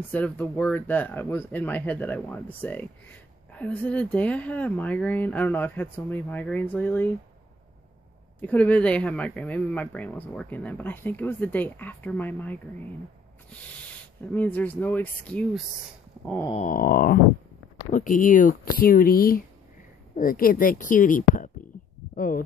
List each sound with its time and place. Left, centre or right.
0.1 s speech: centre
8.4 s speech: centre
14.3 s speech: centre
16.5 s speech: left